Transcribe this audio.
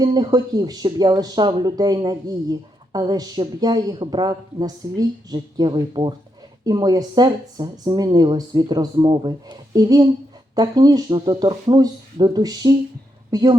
Він не хотів, щоб я лишав людей надії, але щоб я їх брав на свій життєвий борт. І моє серце змінилось від розмови, і він так ніжно доторкнувся до душі в йому.